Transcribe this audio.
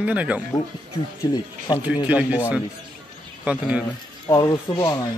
Ekan. Bu 2 2lik konteynerdan bo'lgan list. Konteynerdan. Arg'isi bu anani.